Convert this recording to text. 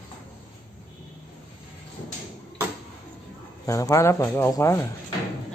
Nè, nó khóa nắp rồi, có ổ khóa nè.